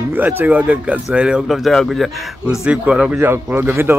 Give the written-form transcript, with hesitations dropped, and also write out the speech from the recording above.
Mimi wachawi waga Kiswahili, ukuta mchawi anakuja usiku, anakuja kuroga vitu.